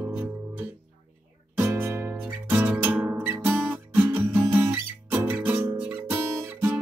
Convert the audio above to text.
(no speech)